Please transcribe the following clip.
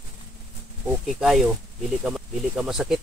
Okay kayo, dili ka masakit.